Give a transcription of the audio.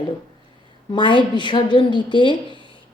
মায়ের বিসর্জন দিতে।